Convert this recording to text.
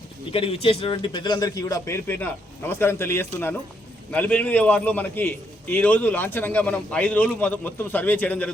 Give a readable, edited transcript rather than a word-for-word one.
ఇక్కడికి విచ్చేసినటువంటి పెద్దలందరికీ కూడా పేరు పేరున నమస్కారం తెలియజేస్తున్నాను. 48 వార్డులో మనకి ఈ రోజు లాంఛనంగా మనం 5 రోజులు మొత్తం సర్వే చేయడం జరుగుతుంది.